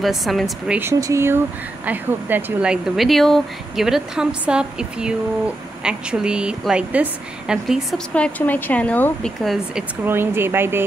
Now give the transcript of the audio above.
Was some inspiration to you. I hope that you liked the video. Give it a thumbs up if you actually like this, and please subscribe to my channel because it's growing day by day.